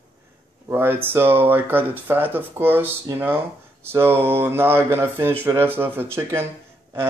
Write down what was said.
Right, so I cut it fat, of course, you know. So now I'm gonna finish the rest of the chicken.